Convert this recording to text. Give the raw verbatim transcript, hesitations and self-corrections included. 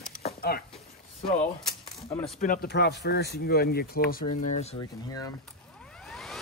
All right, so I'm gonna spin up the props first. You can go ahead and get closer in there so we can hear them.